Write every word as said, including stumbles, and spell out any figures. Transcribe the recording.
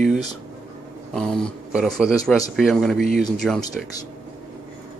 Use. Um, but for this recipe, I'm gonna be using drumsticks.